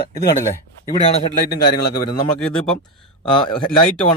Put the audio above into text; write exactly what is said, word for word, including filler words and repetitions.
ഇത് കണ്ടില്ലേ, ഇവിടെയാണ് ഹെഡ്ലൈറ്റും കാര്യങ്ങളൊക്കെ വരുന്നത്. നമുക്ക് ഇതിപ്പം ലൈറ്റ് ഓൺ.